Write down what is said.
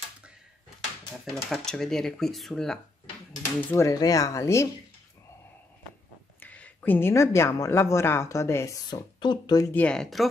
Ve lo faccio vedere qui sulla misure reali. Quindi noi abbiamo lavorato adesso tutto il dietro.